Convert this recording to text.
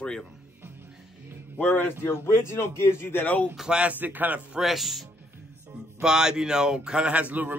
Three of them. Whereas the original gives you that old classic kind of fresh vibe, you know, kind of has a little.